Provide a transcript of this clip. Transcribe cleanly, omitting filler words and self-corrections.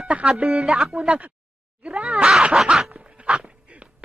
Nakabili na ako ng gra.